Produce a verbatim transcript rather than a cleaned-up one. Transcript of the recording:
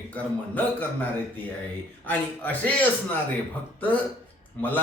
कर्म न करणारे ते आहे. आणि असे असणारे भक्त मला.